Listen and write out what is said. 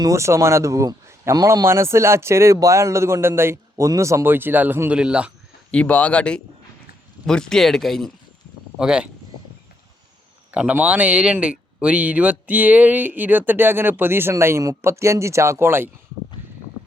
100% അത് പോകും. നമ്മളെ മനസ്സിൽ ആ ചെറിയൊരു ഭയം ഉള്ളത് കൊണ്ട് എന്തായി, ഒന്നും സംഭവിച്ചില്ല. അൽഹംദുലില്ലാ. ഈ ഭാഗമായിട്ട് വൃത്തിയായിട്ട് കഴിഞ്ഞ്. ഓക്കെ, കണ്ടമാനം ഏരിയ ഉണ്ട്. ഒരു 27 28 ചാക്കിന് പ്രതീക്ഷ ഉണ്ടായി, 35 ചാക്കോളായി.